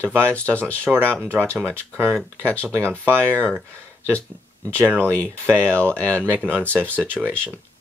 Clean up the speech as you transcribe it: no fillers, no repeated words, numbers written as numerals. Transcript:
device doesn't short out and draw too much current, catch something on fire, or just generally fail and make an unsafe situation.